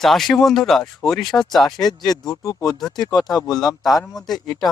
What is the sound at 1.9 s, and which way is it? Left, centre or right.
Speech, left.